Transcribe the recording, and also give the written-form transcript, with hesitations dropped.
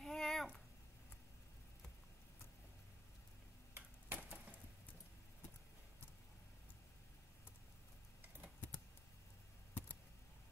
Help.